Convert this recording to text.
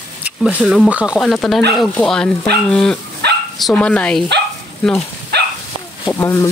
Basta no makakuan na tanan og kuan pang sumanay, no. Wa man.